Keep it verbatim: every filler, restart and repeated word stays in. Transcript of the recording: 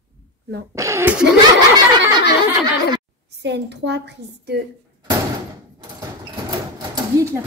Non. Scène trois, prise deux. Vite, la